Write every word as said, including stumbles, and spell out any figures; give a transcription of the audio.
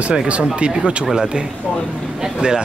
Se ve que son típicos chocolates de la